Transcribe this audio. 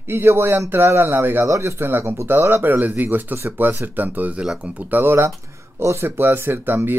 Y yo voy a entrar al navegador, yo estoy en la computadora, pero les digo, esto se puede hacer tanto desde la computadora o se puede hacer también.